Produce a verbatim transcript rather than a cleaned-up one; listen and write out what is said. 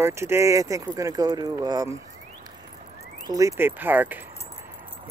Today I think we're going to go to um, Philippe Park.